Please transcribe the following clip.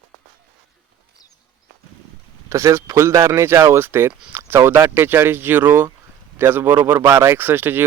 तसेच फुलधारणेच्या अवस्थेत 14-48-0, त्याचबरोबर 12-61-0.